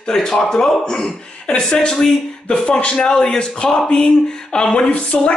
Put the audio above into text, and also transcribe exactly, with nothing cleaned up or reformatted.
that I talked about. And essentially, the functionality is copying, um, when you've selected